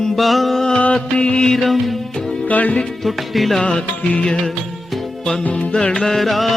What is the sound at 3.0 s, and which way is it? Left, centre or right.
Music, centre.